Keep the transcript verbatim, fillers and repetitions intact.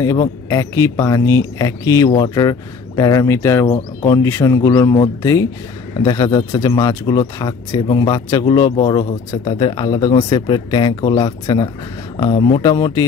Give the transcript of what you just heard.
এবং একই পানি, একই ওয়াটার প্যারামিটার কন্ডিশনগুলোর মধ্যেই দেখা যাচ্ছে যে মাছগুলো থাকছে এবং বাচ্চাগুলো বড় হচ্ছে, তাদের আলাদা কোনো সেপারেট ট্যাঙ্কও লাগছে না। মোটামুটি।